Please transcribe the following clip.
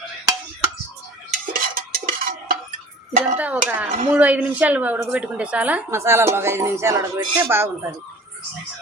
ఇదంతా ఒక 3-5 నిమిషాలు ఉడకబెట్టుకుంటే చాలా. మసాలాలు ఒక 5 నిమిషాలు ఉడకబెడితే బాగుంటుంది.